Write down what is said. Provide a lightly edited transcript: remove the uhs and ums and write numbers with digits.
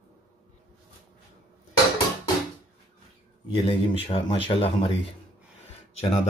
ये लें जी माशाल्लाह हमारी चना।